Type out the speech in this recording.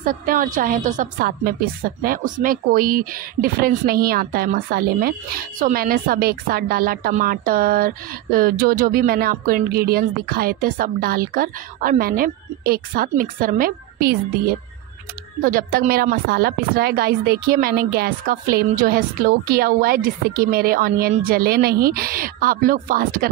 सकते हैं और चाहें तो सब साथ में पीस सकते हैं, उसमें कोई डिफरेंस नहीं आता है मसाले में। सो मैंने सब एक साथ डाला, टमाटर, जो जो भी मैंने आपको इंग्रेडिएंट्स दिखाए थे सब डालकर, और मैंने एक साथ मिक्सर में पीस दिए। तो जब तक मेरा मसाला पिस रहा है गाइस, देखिए मैंने गैस का फ्लेम जो है स्लो किया हुआ है, जिससे कि मेरे ऑनियन जले नहीं। आप लोग फास्ट कर।